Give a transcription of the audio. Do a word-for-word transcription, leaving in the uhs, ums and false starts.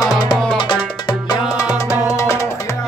(no speech)